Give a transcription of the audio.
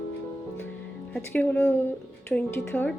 আজকে হলো 23rd।